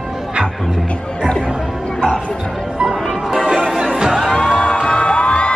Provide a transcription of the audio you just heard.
Happily ever after.